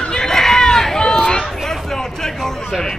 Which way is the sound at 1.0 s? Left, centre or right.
Left.